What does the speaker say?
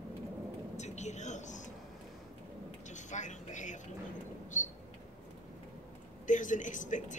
To get us to fight on behalf of the other groups. There's an expectation.